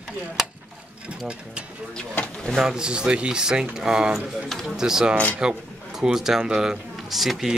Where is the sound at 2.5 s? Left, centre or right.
Centre.